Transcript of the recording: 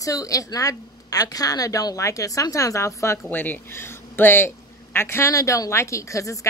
Too, and I kind of don't like it. Sometimes I'll fuck with it, but I kind of don't like it because it's